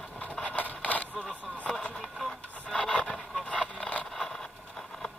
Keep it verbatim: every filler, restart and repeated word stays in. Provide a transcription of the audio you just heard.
За да се насочим към село Дениковски.